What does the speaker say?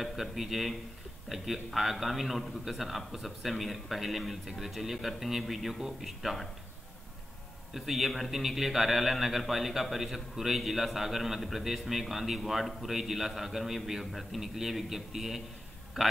कर दीजिए ताकि आगामी नोटिफिकेशन आपको सबसे पहले मिल सके। तो चलिए करते हैं वीडियो को स्टार्ट। दोस्तों ये भर्ती निकली कार्यालय नगर पालिका परिषद खुरई जिला सागर मध्य प्रदेश में, गांधी वार्ड खुरई जिला सागर में ये भर्ती निकली है। विज्ञप्ति है।